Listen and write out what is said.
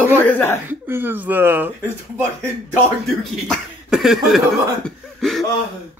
The fuck is that? This is the... It's the fucking dog dookie. What the fuck? Oh.